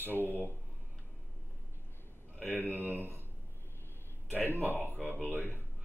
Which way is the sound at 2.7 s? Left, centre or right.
Right.